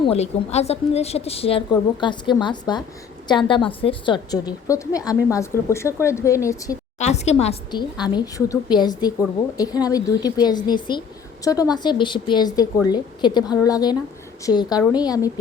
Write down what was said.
আলাইকুম। আজ আপনাদের সাথে শেয়ার করব কাসকে মাছ বা চান্দা মাছের চচ্চড়ি। প্রথমে আমি মাছগুলো পরিষ্কার করে ধুয়ে নিয়েছি। কাসকে মাছটি আমি শুধু পেঁয়াজ দিয়ে করব। এখানে আমি দুইটি পেঁয়াজ নিয়েছি। ছোটো মাছে বেশি পেঁয়াজ দিয়ে করলে খেতে ভালো লাগে না, সেই কারণেই আমি।